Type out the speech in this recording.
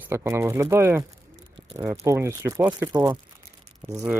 Ось так вона виглядає. Повністю пластикова з